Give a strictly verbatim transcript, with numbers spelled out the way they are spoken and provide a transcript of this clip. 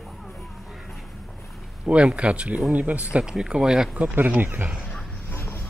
U M K, czyli Uniwersytet Mikołaja Kopernika.